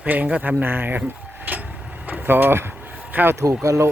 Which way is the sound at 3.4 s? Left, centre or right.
Right.